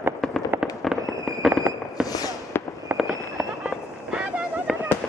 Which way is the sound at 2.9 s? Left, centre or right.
Right.